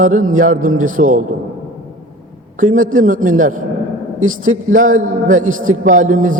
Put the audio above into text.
Yardımcısı oldu. Kıymetli müminler, istiklal ve istikbalimizi